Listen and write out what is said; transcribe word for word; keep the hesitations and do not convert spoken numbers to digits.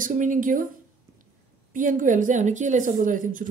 यसको मिनिङ के हो? पिएनको भ्यालु चाहिँ हामीले केलाई सपोज गरेको थियौँ सुरु?